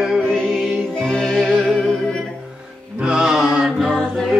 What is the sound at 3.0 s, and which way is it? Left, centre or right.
Music, centre.